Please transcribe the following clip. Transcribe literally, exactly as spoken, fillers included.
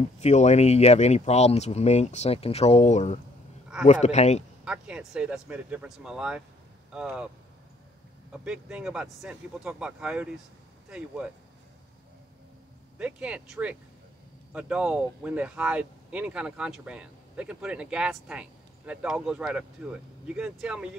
Feel any, you have any problems with mink, scent control, or with the I haven't- paint? I can't say that's made a difference in my life. Uh, a big thing about scent, people talk about coyotes. I tell you what, they can't trick a dog when they hide any kind of contraband. They can put it in a gas tank, and that dog goes right up to it. You're gonna tell me you